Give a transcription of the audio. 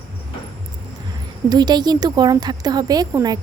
দুইটাই কিন্তু গরম থাকতে হবে, কোনো।